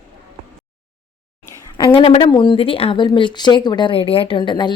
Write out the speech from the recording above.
അങ്ങനെ നമ്മുടെ മുന്തിരി അവൽ മിൽക്ക് ഷേക്ക് ഇവിടെ റെഡി ആയിട്ടുണ്ട്. നല്ല